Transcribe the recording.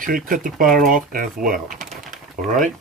Sure you cut the fire off as well. Alright?